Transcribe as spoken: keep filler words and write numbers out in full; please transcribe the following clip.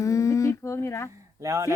ไม่ติดเครื่องนี่ละ แล้ว